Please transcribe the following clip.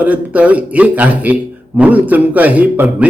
एक आहे, म्हणून जणू काही.